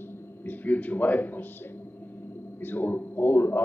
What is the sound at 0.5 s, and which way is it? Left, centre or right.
Speech, left.